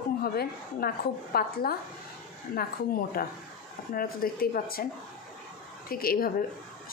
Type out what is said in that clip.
হবে না খুব পাতলা না খুব মোটা, আপনারা তো দেখতেই পাচ্ছেন। ঠিক এইভাবে।